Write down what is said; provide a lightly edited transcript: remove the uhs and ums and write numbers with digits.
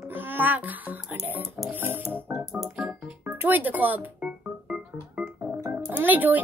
My God. Join the club. I'm gonna join.